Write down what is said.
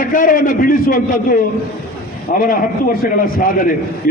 ಸರ್ಕಾರವನ್ನು ಬೀಳಿಸುವಂತದ್ದು ಅವರ 10 ವರ್ಷಗಳ ಸಾಧನೆ.